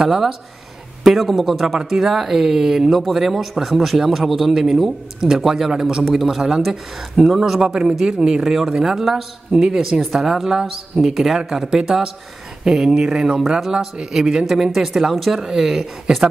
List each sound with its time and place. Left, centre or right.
0.0 s a man's voice: centre